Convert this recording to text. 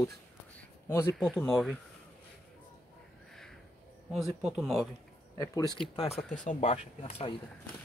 Volts. 11.9. 11.9. É por isso que tá essa tensão baixa aqui na saída.